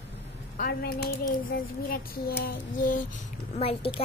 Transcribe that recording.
और मैंने इरेजर्स भी रखी है, ये मल्टी।